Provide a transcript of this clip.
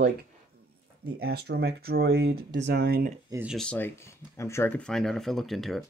Like, the astromech droid design is just like, I'm sure I could find out if I looked into it.